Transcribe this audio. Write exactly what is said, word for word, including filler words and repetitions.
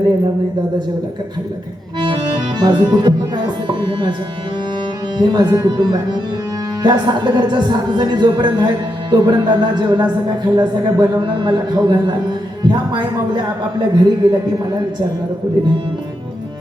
येणार नाही, दादा जेवला का, खाल्ला का? माझं कुटुंब काय असेल तर हे माझं हे माझं कुटुंब आहे. ह्या सात घरच्या सात जणी जोपर्यंत आहेत तोपर्यंत दादा जेवला काय, खाल्ला काय, बनवणार, मला खाऊ घालणार. ह्या माय माऊल्या आपापल्या घरी गेल्या की मला विचारणार कोणी नाही.